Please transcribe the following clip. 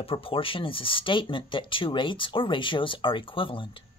A proportion is a statement that two rates or ratios are equivalent.